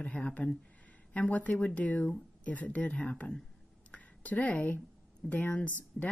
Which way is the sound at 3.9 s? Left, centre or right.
Centre.